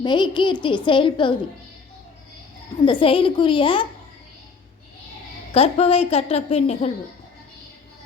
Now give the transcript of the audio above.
மெய்கீர்த்தி செயல் பகுதி. அந்த செயலுக்குரிய கற்பவை கற்ற பின் நிகழ்வு.